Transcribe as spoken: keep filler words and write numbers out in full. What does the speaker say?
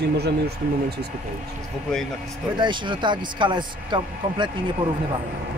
Nie możemy już w tym momencie uspokoić. To jest w ogóle inna historia. Wydaje się, że tak i skala jest kompletnie nieporównywalna.